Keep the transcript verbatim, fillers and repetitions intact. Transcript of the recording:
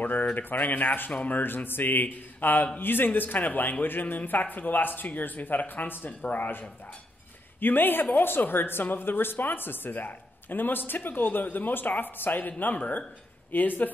Order, declaring a national emergency, uh, using this kind of language. And in fact, for the last two years, we've had a constant barrage of that. You may have also heard some of the responses to that. And the most typical, the, the most oft-cited number is the